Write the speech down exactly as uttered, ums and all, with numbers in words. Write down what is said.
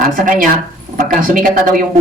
Ang sa kanya, pagka sumikat na daw yung